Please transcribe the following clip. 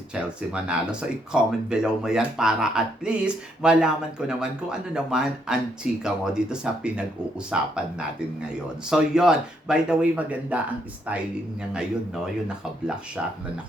Chelsea Manalo. So, i-comment below mo yan para at least malaman ko naman kung ano naman ang chika mo dito sa pinag-uusapan natin ngayon. So, yon. By the way, maganda ang styling niya ngayon, no? Yung naka-black siya na.